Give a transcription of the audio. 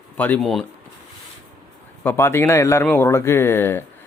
13. இப்போ பார்த்தீங்கன்னா எல்லாருமே ஓரளவுக்கு.